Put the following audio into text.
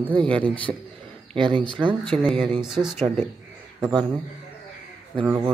இயரிங்ஸில் சின்ன earrings stud. இதை பாருங்கள், இதனோட.